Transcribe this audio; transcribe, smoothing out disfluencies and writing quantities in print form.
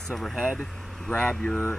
Overhead, grab your